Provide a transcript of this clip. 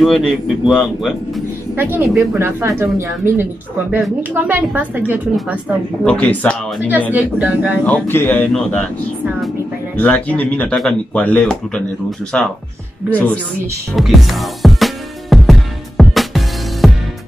Wewe ni bibi wangu, eh? Lakini babe, unafaa hata uniamini nikikwambia ni pasta, jua tu ni pasta ukweli. Okay, sawa, Sijai kudanganya. Okay, I know that. Sawa babe, haina shida. Lakini mi nataka ni kwa leo tu utaniruhusu, sawa? Do as you wish. Okay, sawa.